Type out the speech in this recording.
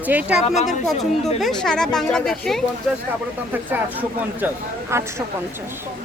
যেটা আপনাদের পছন্দ হবে সারা বাংলাদেশে। 50, কাপড়ের দাম থাকছে 850। 850।